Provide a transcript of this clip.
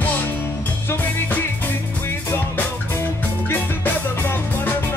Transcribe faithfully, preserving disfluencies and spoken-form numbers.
One. So many kings and queens all over. Get together, love one another.